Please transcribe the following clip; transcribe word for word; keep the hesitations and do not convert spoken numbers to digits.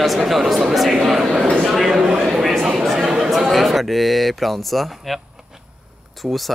Jeg skal klare å stabilisere meg her oppe. Vi er ferdig i Planica. Ja. To.